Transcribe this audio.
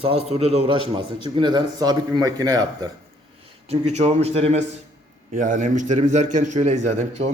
Sağ soluyla uğraşmasın. Çünkü neden? Sabit bir makine yaptık. Çünkü çoğu müşterimiz, yani müşterimiz derken şöyle izah edeyim. Çoğu